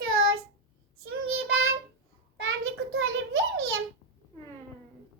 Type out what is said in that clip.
Şimdi ben bir kutu alabilir miyim?